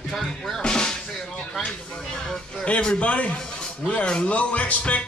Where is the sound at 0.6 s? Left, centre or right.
Centre.